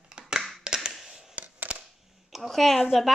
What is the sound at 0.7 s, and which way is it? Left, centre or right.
Tap, centre.